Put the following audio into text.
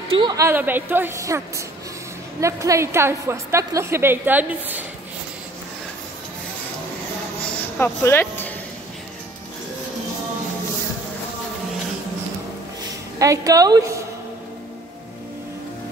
Two elevators that look like that was stuck items. Open it. It goes.